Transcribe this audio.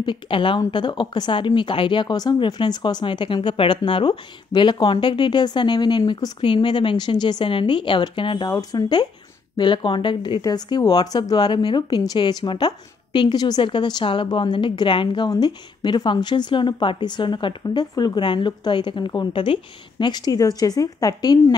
Pick ఎలా ఉంటుందో ఒక్కసారి మీకు ఐడియా కోసం, రెఫరెన్స్ కోసం అయితే కనుక పెడుతున్నారు. వీళ్ళ కాంటాక్ట్ డీటెయిల్స్ అనేవి నేను మీకు స్క్రీన్ మీద మెన్షన్ చేశానండి. ఎవరికైనా డౌట్స్ ఉంటే వీళ్ళ కాంటాక్ట్ డీటెయిల్స్కి వాట్సాప్ ద్వారా మీరు పిన్ చేయొచ్చు అన్నమాట. పింక్ చూసారు కదా, చాలా బాగుందండి, గ్రాండ్గా ఉంది. మీరు ఫంక్షన్స్లోను పార్టీస్లోను కట్టుకుంటే ఫుల్ గ్రాండ్ లుక్తో అయితే కనుక ఉంటుంది. నెక్స్ట్ ఇది వచ్చేసి 13.